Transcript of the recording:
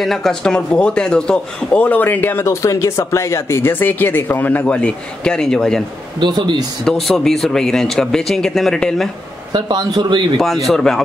ना कस्टमर बहुत हैं दोस्तों, ऑल ओवर इंडिया में दोस्तों इनकी सप्लाई जाती है। जैसे एक ये देख रहा हूँ मैं नग वाली, क्या रेंज है भाईजान? 220। 220 रुपए की रेंज का। बेचेंगे कितने में रिटेल में? सर 500 रुपए की। 500 रुपए।